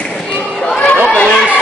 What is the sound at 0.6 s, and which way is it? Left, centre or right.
Chatter, centre.